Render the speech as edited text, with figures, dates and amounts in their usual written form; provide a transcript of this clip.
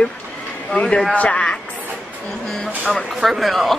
Leader Jax. I'm a criminal.